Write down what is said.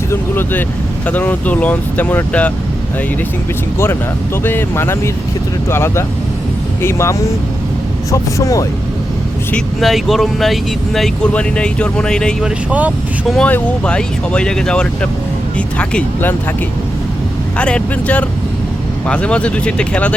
সিজনগুলোতে সাধারণত লঞ্চ তেমন একটা রেসিং ফেসিং করে না, তবে মানামির ক্ষেত্রে একটু আলাদা। এই মামু সব সময় শীত নাই, গরম নাই, ঈদ নাই, কোরবানি নাই, চরমনাই নাই, মানে সব সময় ও ভাই সবাই জায়গায় যাওয়ার একটা থাকেই, প্ল্যান থাকেই। আর অ্যাডভেঞ্চার মাঝে মাঝে দুই চারটে খেলা।